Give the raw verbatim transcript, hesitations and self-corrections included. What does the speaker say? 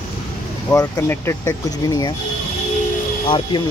और connected take कुछ भी नहीं है। R P M.